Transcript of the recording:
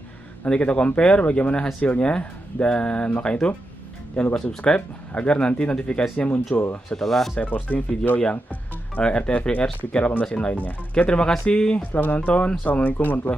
Nanti kita compare bagaimana hasilnya, dan makanya itu jangan lupa subscribe agar nanti notifikasinya muncul setelah saya posting video yang RTA Free Air speaker 18 in lainnya. Oke, terima kasih telah menonton. Assalamualaikum warahmatullahi.